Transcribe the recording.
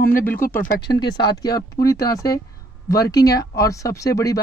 हमने बिल्कुल परफेक्शन के साथ किया और पूरी तरह से वर्किंग है। और सबसे बड़ी बात।